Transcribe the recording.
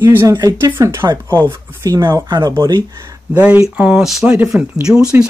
Using a different type of female adult body, they are slightly different. Jewel seems